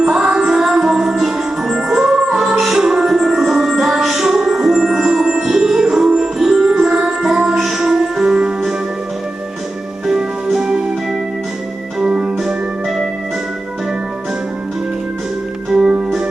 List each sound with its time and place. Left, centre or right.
0.0 s music: centre
6.9 s music: centre
7.3 s music: centre
10.1 s music: centre
12.0 s music: centre
15.7 s organ: centre